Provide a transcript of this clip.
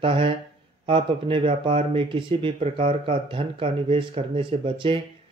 है। आप अपने व्यापार में किसी भी प्रकार का धन का निवेश करने से बचें।